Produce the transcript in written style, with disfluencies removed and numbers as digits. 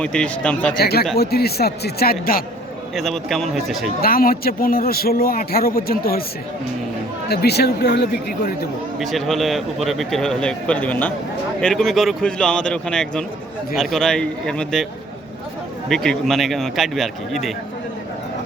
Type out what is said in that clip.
35 দাম চাচ্ছেন। 1 লাখ 35 চাচ্ছি, চার দাঁত। এ যাবৎ কেমন হয়েছে সেই? দাম হচ্ছে 15, 16, 18 পর্যন্ত হয়েছে। তা 20-এর উপরে হলে বিক্রি করে দেবো। 20-এর হলে উপরে বিক্রি হলে করে দিবেন না? এরকমই গরু খুঁজলো আমাদের ওখানে একজন, আর করাই এর মধ্যে বিক্রি মানে কাটবে আর কি ঈদে।